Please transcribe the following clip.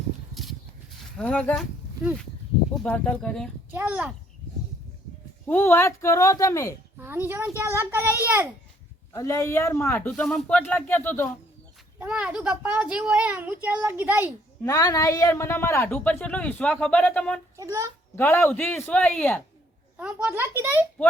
હા ગા, હું ભાવતાલ કરે? 4 લાખ. હું વાત કરો તમે? આની જવાન 4 લાખ કરાઈ યાર. એટલે યાર, માઢું તો મને 5 લાખ કહેતો તો. તમારે આજુ ગપ્પા જેવો હોય, હું 4 લાખ કીધા ઈ. ના ના યાર, મને મારા આઢું પર કેટલો વિશ્વાસ ખબર હે તમને? કેટલો? ગળા સુધી વિશ્વાસ યાર. તમે 5 લાખ કીધા ઈ?